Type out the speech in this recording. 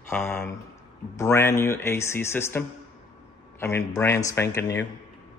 Brand new AC system. I mean, brand spanking new.